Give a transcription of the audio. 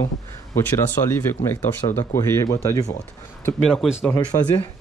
Vou tirar só ali, ver como é que tá o estado da correia e botar de volta. Então a primeira coisa que nós vamos fazer